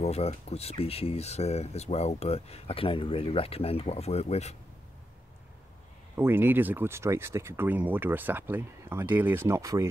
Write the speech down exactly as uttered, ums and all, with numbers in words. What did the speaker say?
Other good species uh, as well, but I can only really recommend what I've worked with. All you need is a good straight stick of green wood or a sapling, ideally as knot free.